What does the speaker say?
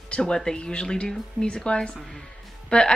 to what they usually do music-wise. But I